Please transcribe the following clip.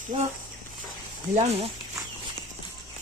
हिला ना।